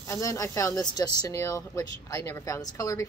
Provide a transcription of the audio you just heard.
And then I found this Just Chenille, which I never found this color before.